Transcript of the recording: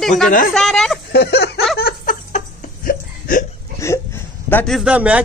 ఓకేనా? That is the match.